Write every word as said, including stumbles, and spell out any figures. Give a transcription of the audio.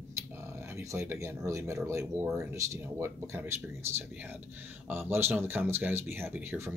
Uh, have you played, again, early, mid, or late war, and just, you know, what, what kind of experiences have you had? Um, let us know in the comments, guys. Be happy to hear from you.